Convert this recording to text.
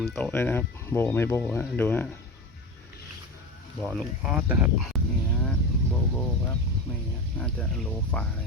โต๊ะเลยนะครับ โบไม่โบฮะดูฮะ บ่อลุงออสนะครับนี่ฮะโบโบครับนี่ฮะน่าจะโลฟาเลย